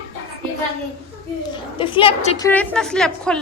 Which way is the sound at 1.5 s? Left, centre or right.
Centre.